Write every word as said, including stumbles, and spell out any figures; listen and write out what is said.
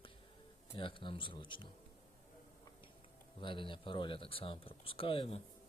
Як нам зручно. Введення пароля так само пропускаємо.